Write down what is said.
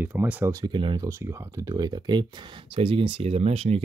For myself, so you can learn it also you how to do it. Okay, so as you can see, as I mentioned, you